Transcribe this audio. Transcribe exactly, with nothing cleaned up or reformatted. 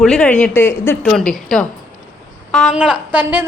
കുളി കഴിഞ്ഞിട്ട് ഇത് ഇട്ടോണ്ടി കേട്ടോ. ആങ്ങള തന്റെ.